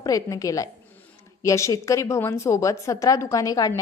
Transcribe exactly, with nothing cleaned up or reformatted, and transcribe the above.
प्रयत्न केलाय. या शेतकरी भवन सोबत सतरा दुकाने काढण्यात.